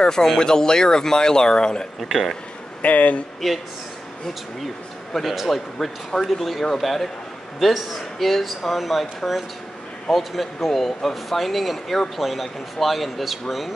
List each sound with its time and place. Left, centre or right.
0.0 s speech: centre
2.0 s speech: centre
2.8 s speech: left
3.3 s speech: centre
5.1 s speech: centre